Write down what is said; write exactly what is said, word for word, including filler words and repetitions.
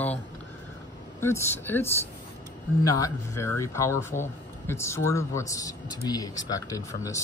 It's, it's not very powerful. It's sort of what's to be expected from this.